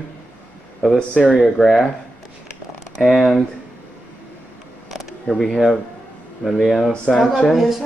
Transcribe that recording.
Of the serigraph, and here we have Emiliano Sanchez.